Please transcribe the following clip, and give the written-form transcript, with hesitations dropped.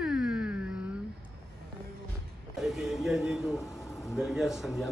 एक एरिया ये जो मिल गया संधियाना।